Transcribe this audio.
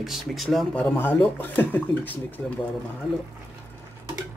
Mix, mix lang para mahalo. Mix, mix lang para mahalo.